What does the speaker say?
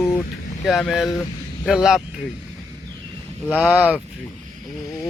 উট, ক্যামেল, এটা লাভ ট্রি, লাভ ট্রি। ও।